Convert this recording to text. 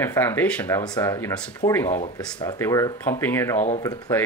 Foundation that was supporting all of this stuff. They were pumping it all over the place.